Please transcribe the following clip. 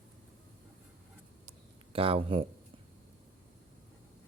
96